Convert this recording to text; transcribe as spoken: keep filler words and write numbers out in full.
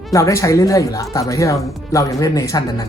เราได้ใช้เรื่อยๆอยู่แล้วแต่ไปที่เราเรายังเล่น nation นั้นๆ